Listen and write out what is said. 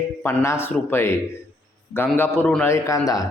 50 रुपये. गंगापूर उन्हाळी कांदा.